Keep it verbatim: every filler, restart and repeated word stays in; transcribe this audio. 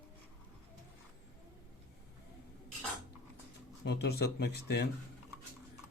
Motor satmak isteyen.